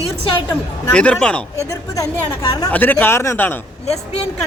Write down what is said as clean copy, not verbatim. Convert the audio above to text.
തീർച്ചയായിട്ടും എതിർപ്പാണോ? എതിർപ്പ് തന്നെയാണ്. കാരണം അതിന് കാരണം എന്താണ്? ലെസ്ബിയൻ.